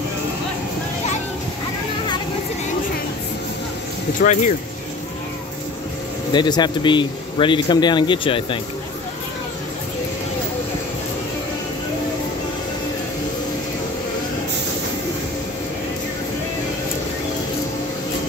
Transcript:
Daddy, I don't know how to go to the entrance. It's right here. They just have to be ready to come down and get you, I think.